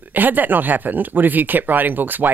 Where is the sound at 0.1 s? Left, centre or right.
Right.